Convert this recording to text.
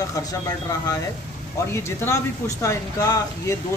खर्चा बढ़ रहा है। और ये जितना भी कुछ था इनका, ये 2